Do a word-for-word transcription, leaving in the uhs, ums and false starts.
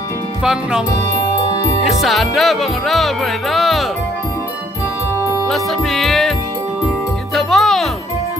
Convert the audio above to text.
ฟังหนอง อีสานเด้อเบิ่งเด้อเบิ่งเด้อ รัศมี อินทวงศ์.